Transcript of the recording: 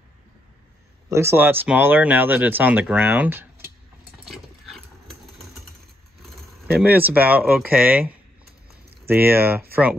Looks a lot smaller now that it's on the ground. It moves about okay. The front